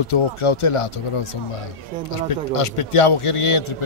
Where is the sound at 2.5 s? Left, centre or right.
Left.